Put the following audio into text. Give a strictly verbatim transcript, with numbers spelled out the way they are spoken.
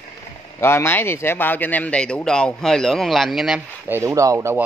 Rồi máy thì sẽ bao cho anh em đầy đủ đồ, hơi lửa ngon lành nha anh em, đầy đủ đồ, đầu.